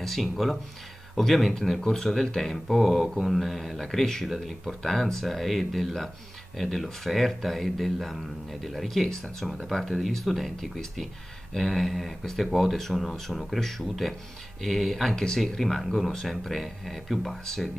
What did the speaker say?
Singolo. Ovviamente nel corso del tempo, con la crescita dell'importanza e dell'offerta e della richiesta, insomma, da parte degli studenti, queste quote sono cresciute, e anche se rimangono sempre più basse.